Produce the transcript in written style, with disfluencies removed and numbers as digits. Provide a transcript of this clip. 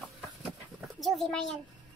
Juvie Marian.